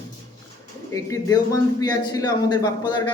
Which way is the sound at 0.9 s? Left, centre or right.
Centre.